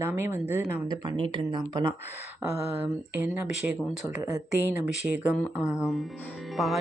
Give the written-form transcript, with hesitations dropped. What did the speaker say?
எல்லாமே வந்து நான் வந்து பண்ணிகிட்ருந்தேன் அப்போல்லாம். எண்ணெய் அபிஷேகம்னு சொல்கிற தேன் அபிஷேகம், பால்.